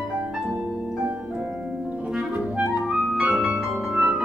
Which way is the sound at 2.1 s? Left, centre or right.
Centre.